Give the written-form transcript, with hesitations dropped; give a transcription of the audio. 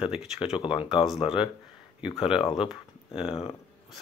Dışarıdaki çıkacak olan gazları yukarı alıp.